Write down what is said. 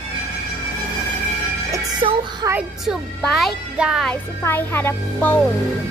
It's so hard to bike, guys, if I had a phone.